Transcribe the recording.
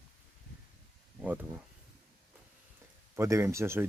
От. Подивимося, що.